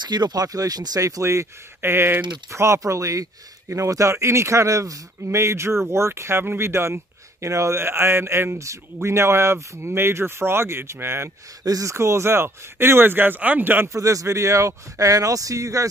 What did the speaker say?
Mosquito population safely and properly, you know, without any kind of major work having to be done, you know, and we now have major froggage, man. This is cool as hell. Anyways, guys, I'm done for this video, and I'll see you guys.